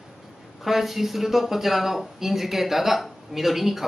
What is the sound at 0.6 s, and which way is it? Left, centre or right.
Speech, centre.